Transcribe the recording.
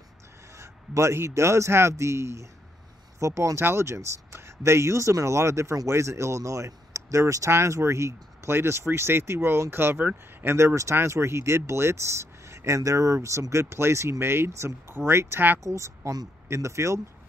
But he does have the football intelligence. They used him in a lot of different ways in Illinois. There was times where he played his free safety role and covered, and there was times where he did blitz, and there were some good plays he made, some great tackles in the field.